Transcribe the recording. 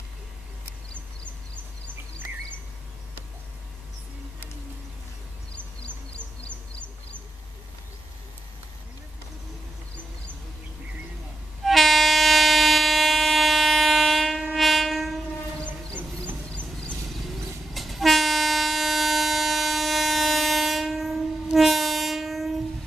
(no speech)